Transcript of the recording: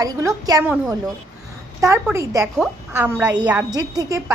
শাড়িগুলো কেমন হলো। তারপরেই দেখো আমরা এই আরজির থেকে।